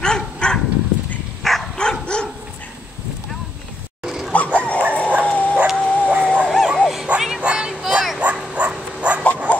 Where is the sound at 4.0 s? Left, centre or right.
Centre.